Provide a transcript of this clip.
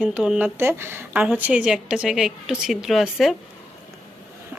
কিন্তু ওড়নাতে। আর হচ্ছে এই যে একটা জায়গায় একটু ছিদ্র আছে।